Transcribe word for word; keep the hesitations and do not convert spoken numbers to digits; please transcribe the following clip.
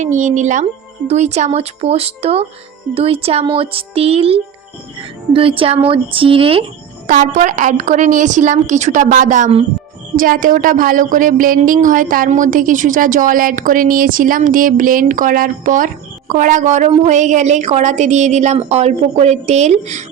নিয়ে নিলাম দুই চামচ পোস্ত, দুই চামচ তিল, দুই চামচ জিরে। তারপর অ্যাড করে নিয়েছিলাম কিছুটা বাদাম, যাতে ওটা ভালো করে ব্লেন্ডিং হয়। তার মধ্যে কিছুটা জল অ্যাড করে নিয়েছিলাম। দিয়ে ব্লেন্ড করার পর কড়া গরম হয়ে গেলে কড়াতে দিয়ে দিলাম অল্প করে তেল।